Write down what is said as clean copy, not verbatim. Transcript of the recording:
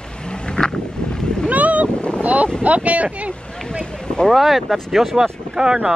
No! Oh, okay. Alright, that's Joshua's car now.